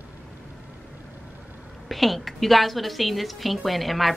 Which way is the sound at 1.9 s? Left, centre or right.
Centre.